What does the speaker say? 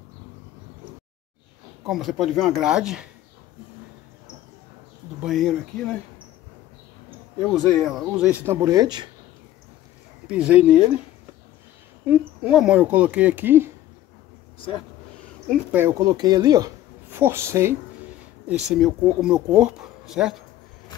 Como você pode ver, uma grade do banheiro aqui, né? Eu usei ela, usei esse tamborete, pisei nele. Uma mão eu coloquei aqui, certo? Um pé eu coloquei ali, ó. Forcei o meu corpo, certo?